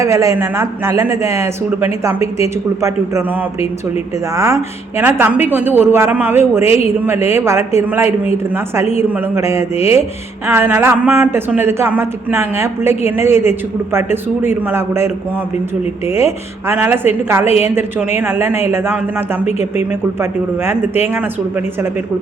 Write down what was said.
வேலை என்னென்னா நல்லெண்ணெய் சூடு பண்ணி தம்பிக்கு தேய்ச்சி குளிப்பாட்டி விட்டுறணும் அப்படின்னு சொல்லிட்டு தான். ஏன்னா தம்பிக்கு வந்து ஒரு வாரமாகவே ஒரே இருமல், வறட்டு இருமலாக இருமிக்கிட்டு இருந்தான். சளி இருமலும் கிடையாது. அதனால் அம்மாட்ட சொன்னதுக்கு அம்மா திட்டினாங்க, பிள்ளைக்கு எண்ணெய் தேய்ச்சி குளிப்பாட்டு, சூடு இருமலாக கூட இருக்கும் அப்படின்னு சொல்லிட்டு. அதனால் சரிட்டு காலைல ஏந்திரிச்சோடனே நல்லெண்ணெயில் தான் வந்து நான் தம்பிக்கு எப்பயுமே குளிப்பாட்டி விடுவேன். இந்த தேங்காய் எண்ணெய் சூடு பண்ணி சில பேர்.